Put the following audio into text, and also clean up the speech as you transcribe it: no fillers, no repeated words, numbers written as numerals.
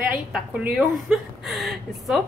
بتاع كل يوم الصبح.